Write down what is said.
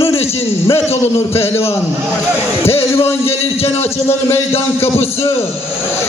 Bunun için met olunur pehlivan. Pehlivan gelirken açılır meydan kapısı.